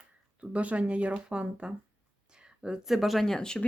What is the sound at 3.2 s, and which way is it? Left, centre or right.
Speech, centre.